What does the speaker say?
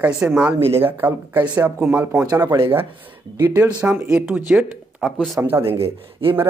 कैसे माल मिलेगा, कल कैसे आपको माल पहुंचाना पड़ेगा, डिटेल्स हम A to Z आपको समझा देंगे। ये मेरा।